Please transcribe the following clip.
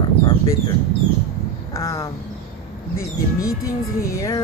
better. The meetings here.